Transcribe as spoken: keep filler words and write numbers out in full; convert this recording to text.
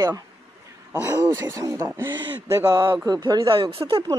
아우 세상에다. 내가 그 별이다육 스태프.